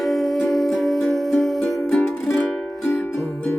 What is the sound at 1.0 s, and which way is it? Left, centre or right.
Music, centre.